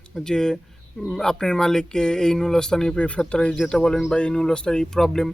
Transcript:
যে আপনার মালিককে এই নুলস্তা নিয়ে প্রেফেত্রায় যেতে বলেন বা এই নুলস্তার এই প্রবলেম।